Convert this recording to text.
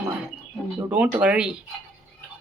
You don't worry.